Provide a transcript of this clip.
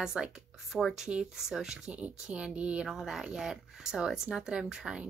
Has like 4 teeth, so she can't eat candy and all that yet. So it's not that I'm trying